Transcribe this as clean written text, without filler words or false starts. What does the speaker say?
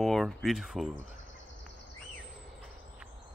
More beautiful.